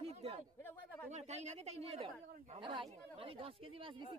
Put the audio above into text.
ঠিক দাও, তোমার কাই লাগে তাই নিয়ে দাও। হ্যাঁ ভাই, আমি 10 কেজি মাছ বেশি।